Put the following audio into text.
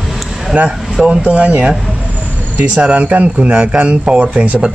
Nah, keuntungannya disarankan gunakan power bank seperti